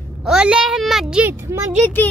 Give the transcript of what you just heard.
ओले है मस्जिद, मस्जिद।